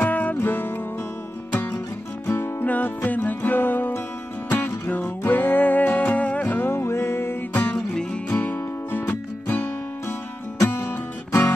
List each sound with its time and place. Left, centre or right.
0.0 s music: left
7.5 s music: centre
8.4 s music: left
10.9 s music: left